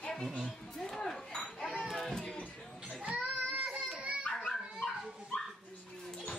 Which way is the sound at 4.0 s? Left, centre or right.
Right.